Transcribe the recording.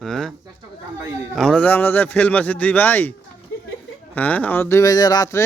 হ্যাঁ, আমরা যা ফেল মারছি দুই ভাই। হ্যাঁ, আমরা দুই ভাই যে রাত্রে।